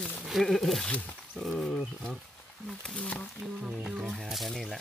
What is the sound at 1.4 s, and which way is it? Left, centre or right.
Wild animals, centre.